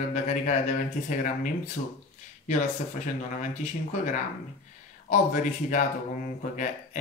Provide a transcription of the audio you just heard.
Dovrebbe caricare dai 26 grammi in su, io la sto facendo una 25 grammi. Ho verificato comunque che